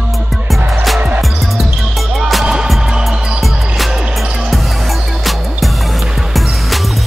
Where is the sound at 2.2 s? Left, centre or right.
Centre.